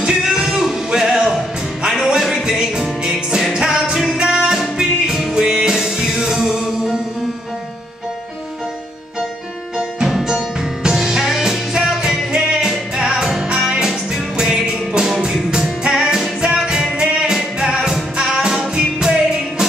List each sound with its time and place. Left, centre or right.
0.0 s music: centre
10.0 s music: centre